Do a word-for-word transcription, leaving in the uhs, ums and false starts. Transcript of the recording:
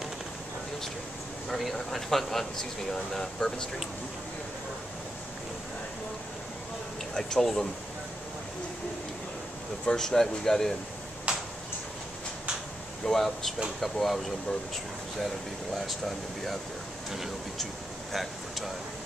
On Beale Street? I mean, on, on, on excuse me, on uh, Bourbon Street? I told him the first night we got in, go out and spend a couple hours on Bourbon Street, because that'll be the last time you'll be out there. Mm-hmm. It'll be too packed for time.